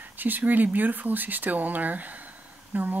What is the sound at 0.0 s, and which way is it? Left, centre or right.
Speech, right.